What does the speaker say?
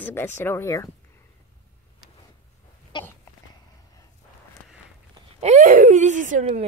Just gonna sit over here. Ooh, this is so